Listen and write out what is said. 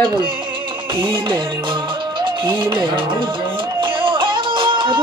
Imeriwo, imeriwo.